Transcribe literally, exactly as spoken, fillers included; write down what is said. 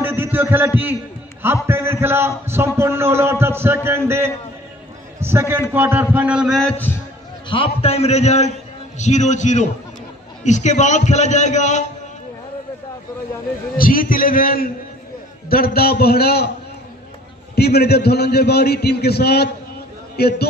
দ্বিতীয় খেলাটি হাফ টাইমের খেলা সম্পন্ন হলো, অর্থাৎ second day second quarter final match, half time result zero zero. इसके बाद खेला जाएगा जीत इलेवन दर्दा Bahuda, team manager Dhananjay Bauri team के साथ। ये दो।